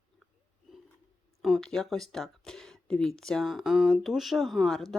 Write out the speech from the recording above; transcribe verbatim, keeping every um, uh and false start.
От, якось так. Дивіться, дуже гарна.